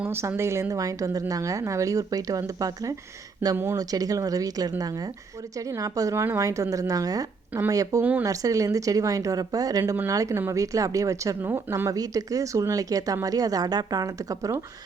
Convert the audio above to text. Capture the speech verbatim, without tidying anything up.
மூணும் சந்தையிலேருந்து வாங்கிட்டு வந்திருந்தாங்க. நான் வெளியூர் போயிட்டு வந்து பார்க்குறேன், இந்த மூணு செடிகளும் ஒரு வீட்டில் இருந்தாங்க. ஒரு செடி நாற்பது ரூபான்னு வாங்கிட்டு வந்திருந்தாங்க. நம்ம எப்போவும் நர்சரியிலேருந்து செடி வாங்கிட்டு வரப்போ ரெண்டு மூணு நாளைக்கு நம்ம வீட்டில் அப்படியே வச்சிடணும். நம்ம வீட்டுக்கு சூழ்நிலைக்கு ஏற்ற மாதிரி அது அடாப்ட் ஆனதுக்கப்புறம்.